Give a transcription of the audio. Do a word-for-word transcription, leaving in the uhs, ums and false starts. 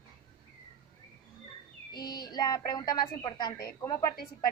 Y la pregunta más importante, ¿cómo participaría?